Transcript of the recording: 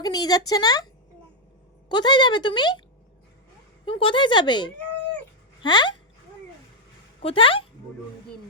নিয়ে যাচ্ছে না? কোথায় যাবে তুমি? তুমি কোথায় যাবে? হ্যাঁ, কোথায়?